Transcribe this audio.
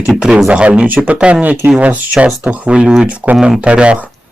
Такі три узагальнюючі питання, які вас часто хвилюють в коментарях.